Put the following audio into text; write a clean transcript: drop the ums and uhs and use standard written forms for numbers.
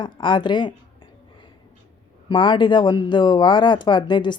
ಆದರೆ ಮಾಡಿದ ಒಂದು ವಾರ ಅಥವಾ 15 ದಿವಸ.